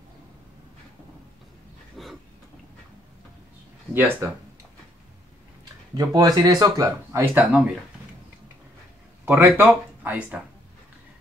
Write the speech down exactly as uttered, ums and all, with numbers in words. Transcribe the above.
Ya está. Yo puedo decir eso, claro. Ahí está, ¿no? Mira. ¿Correcto? Ahí está.